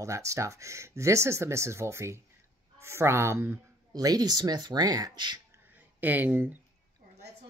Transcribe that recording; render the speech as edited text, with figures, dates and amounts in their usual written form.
That stuff. This is the Mrs. Wolfie from Ladysmith Ranch in